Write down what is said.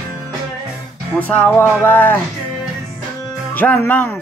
On s'en va vers Jeanne Mance.